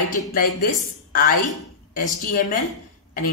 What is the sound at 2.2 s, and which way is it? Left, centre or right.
Speech, left.